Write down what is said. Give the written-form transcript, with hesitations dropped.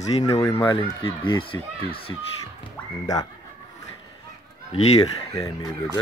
Резиновый маленький 10 тысяч. Да. Лир, я имею в виду.